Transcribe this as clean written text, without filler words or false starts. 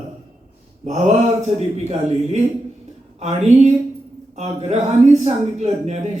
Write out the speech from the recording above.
भावार्थ दीपिका लिहिली आणि आग्रहाने सांगितलं ज्ञानेश्वर.